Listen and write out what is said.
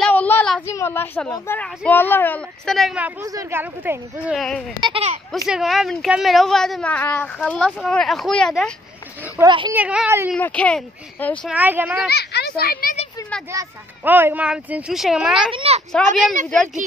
لا والله العظيم، والله يحصل لك. والله العظيم. والله والله. استنى يا جماعة، pause وارجع لكم تاني. pause وارجع لكم تاني. بصوا يا جماعة، بنكمل اهو بعد ما خلصنا من أخويا ده، ورايحين يا جماعة للمكان. مش معايا يا جماعة. أنا صاحب مازن في المدرسة. آه يا جماعة، ما تنسوش يا جماعة، صراحة بيعمل فيديوهات كتير.